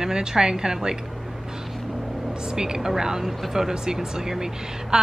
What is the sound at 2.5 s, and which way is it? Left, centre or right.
A woman's voice, right.